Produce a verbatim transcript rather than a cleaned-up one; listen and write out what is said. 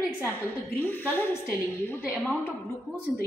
For example, the green color is telling you the amount of glucose in the